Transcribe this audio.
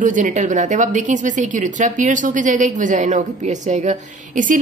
Urogenital बनाते हैं। अब आप देखें इसमें से एक यूरिथ्रा पियर्स होकर जाएगा, एक वजाइना होकर पियर्स जाएगा। इसीलिए।